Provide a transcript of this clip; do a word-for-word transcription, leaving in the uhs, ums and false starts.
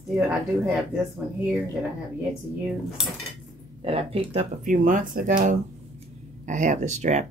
Still, I do have this one here that I have yet to use that I picked up a few months ago. I have the strap.